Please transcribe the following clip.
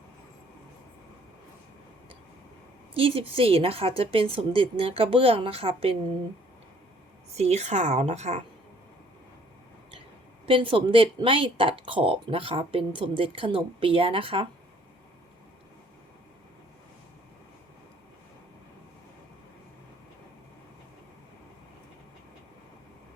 24นะคะ จะเป็นสมเด็จเนื้อกระเบื้องนะคะ เป็น สีขาวนะคะ เป็นสมเด็จไม่ตัดขอบนะคะ เป็นสมเด็จขนมเปี๊ยะนะคะ